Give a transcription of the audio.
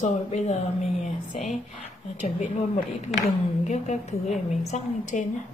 Rồi bây giờ mình sẽ chuẩn bị luôn một ít gừng các thứ để mình sắc lên trên nhé.